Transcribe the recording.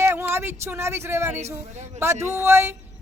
હું આવી જ છું ને આવી જ રહેવાની છું. બધું હોય.